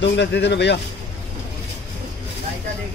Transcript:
दो गिलास दे देना भैया।